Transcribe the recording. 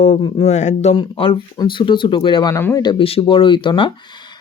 একদম অল্প ছোটো ছোটো করে বানাবো, এটা বেশি বড় হইতো না।